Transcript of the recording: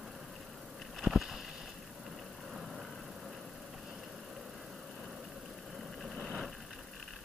(no speech)